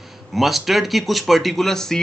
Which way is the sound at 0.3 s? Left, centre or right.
Centre.